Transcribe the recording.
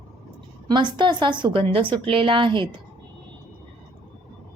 मस्त असा सुगंध सुटलेला आहे.